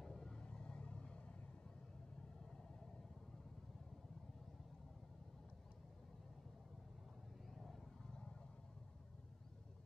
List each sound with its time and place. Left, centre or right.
0.0 s vehicle: centre
7.5 s vehicle: centre
8.1 s vehicle: centre